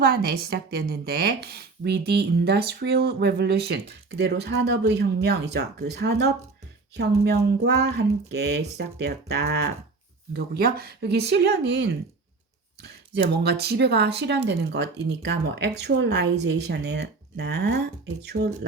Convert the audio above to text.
후반에 시작되었는데 with the Industrial Revolution, 그대로 산업의 혁명이죠. 그 산업 혁명과 함께 시작되었다 거고요. 여기 실현은 이제 뭔가 지배가 실현되는 것이니까 뭐 actualization이나.